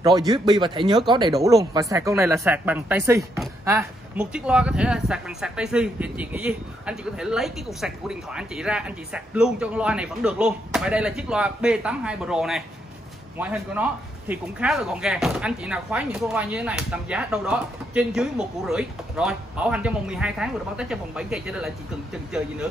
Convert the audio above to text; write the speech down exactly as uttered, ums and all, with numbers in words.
Rồi u ét bê và thẻ nhớ có đầy đủ luôn. Và sạc con này là sạc bằng Type C. À, một chiếc loa có thể là sạc bằng sạc Type C thì anh chị nghĩ gì? Anh chị có thể lấy cái cục sạc của điện thoại anh chị ra, anh chị sạc luôn cho con loa này vẫn được luôn. Và đây là chiếc loa B tám hai Pro này. Ngoại hình của nó thì cũng khá là gọn gàng. Anh chị nào khoái những con loa như thế này tầm giá đâu đó trên dưới một củ rưỡi. Rồi bảo hành trong vòng mười hai tháng và bao test trong vòng bảy ngày, cho nên là chỉ cần chần chờ gì nữa.